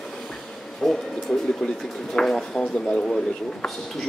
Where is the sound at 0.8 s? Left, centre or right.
Centre; by 3.6 s left.